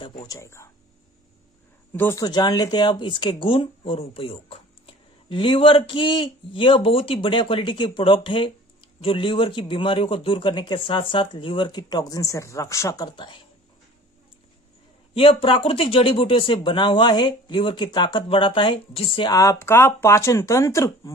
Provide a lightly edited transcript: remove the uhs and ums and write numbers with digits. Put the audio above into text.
पहुंचाएगा। दोस्तों जान लेते हैं अब इसके गुण और उपयोग। लीवर की यह बहुत ही बढ़िया क्वालिटी की प्रोडक्ट है जो लीवर की बीमारियों को दूर करने के साथ साथ लीवर की टॉक्सिन से रक्षा करता है। यह प्राकृतिक जड़ी बूटियों से बना हुआ है, लीवर की ताकत बढ़ाता है, जिससे आपका पाचन तंत्र।